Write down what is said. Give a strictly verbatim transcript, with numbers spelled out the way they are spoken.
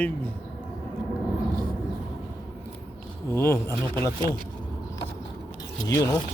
Oh, ano pala to? Yun, oh.